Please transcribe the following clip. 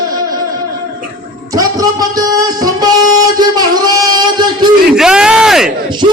Chhatrapati Sambhaji Maharaj की जय.